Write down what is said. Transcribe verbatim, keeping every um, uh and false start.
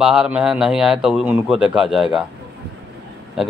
बाहर में है, नहीं आए तो उनको देखा जाएगा।